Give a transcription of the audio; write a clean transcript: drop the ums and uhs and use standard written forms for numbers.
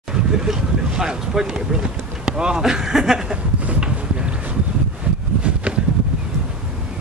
I was pointing at your brother. Oh.